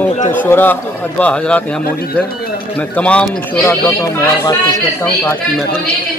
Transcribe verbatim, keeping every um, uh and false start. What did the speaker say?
के शोरा अदबा हजरात यहाँ मौजूद है। मैं तमाम शोरा अदबा का मुबारकबाद पेश करता हूँ आज की महफिल।